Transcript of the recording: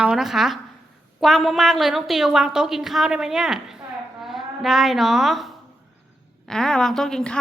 นะคะ กว้างมากๆเลยน้องติววางโต๊ะกินข้าวได้ไหมเนี่ย ได้เนาะ วางโต๊ะกินข้าว